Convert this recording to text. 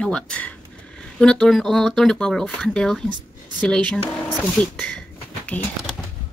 Now what? Do not turn the power off until installation is complete. Okay.